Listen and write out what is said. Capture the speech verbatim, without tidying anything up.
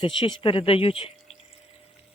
Шість передають.